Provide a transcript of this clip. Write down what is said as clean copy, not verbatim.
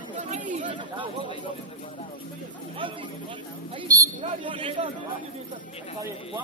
Ahí.